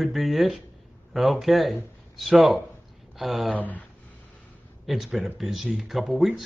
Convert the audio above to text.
Could be it. Okay, so it's been a busy couple weeks.